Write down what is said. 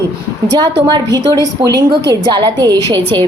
যা তোমার ভিতরে স্ফুলিঙ্গকে জ্বালাতে এসেছে।